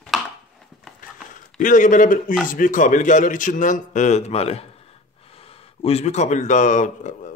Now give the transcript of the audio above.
Bir dəqiqə belə bir USB kabel gəlir içindən, deməli. USB kabeldə.